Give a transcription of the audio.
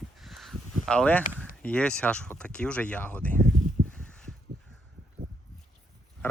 Але є аж отакі вже ягоди.